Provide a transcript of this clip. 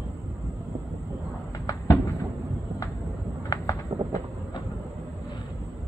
(no speech)